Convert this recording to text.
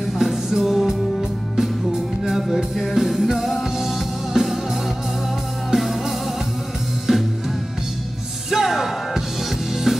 My soul will never get enough. So!